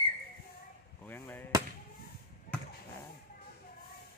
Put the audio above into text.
Cố gắng lên. Đấy.